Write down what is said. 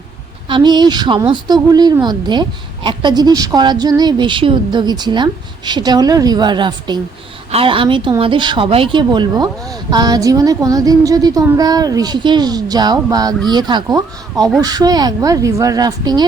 আমি এই সমস্তগুলির মধ্যে একটা জিনিস করার জন্যই বেশি উদ্যোগী ছিলাম, সেটা হলো রিভার রাফটিং। আর আমি তোমাদের সবাইকে বলবো, জীবনে কোনো দিন যদি তোমরা ঋষিকেশ যাও বা গিয়ে থাকো, অবশ্যই একবার রিভার রাফটিংয়ের।